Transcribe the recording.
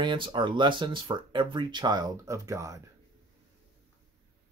Are lessons for every child of God.